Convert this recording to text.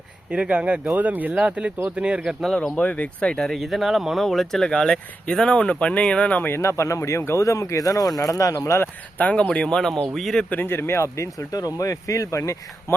இருக்காங்க. கௌதம் எல்லாத்துலேயும் தோத்துனே இருக்கிறதுனால ரொம்பவே வெக்ஸ் ஆயிட்டாரு. இதனால மன உளைச்சலுக்கால எதனா ஒன்று பண்ணீங்கன்னா நம்ம என்ன பண்ண முடியும், கௌதமுக்கு எதனா ஒன்று நடந்தால் நம்மளால தாங்க முடியுமா, நம்ம உயிரே பிரிஞ்சிருமே அப்படின்னு சொல்லிட்டு ரொம்பவே ஃபீல் பண்ணி.